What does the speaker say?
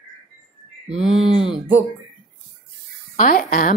Book. I am.